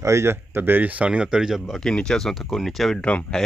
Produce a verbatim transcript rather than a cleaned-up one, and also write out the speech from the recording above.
आई जाए तो बेरी आसानी नाल तरी जाए। बाकी नीचे असां तक्को, नीचे भी ड्रम है।